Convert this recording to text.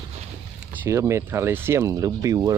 เชื้อเมทาเลเซียมหรือบิว